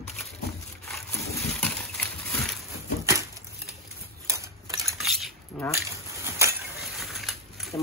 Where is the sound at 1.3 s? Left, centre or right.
Centre.